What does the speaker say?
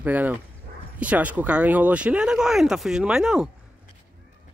Pegar não. Ixi, eu acho que o cara enrolou chileno agora, ele não tá fugindo mais não.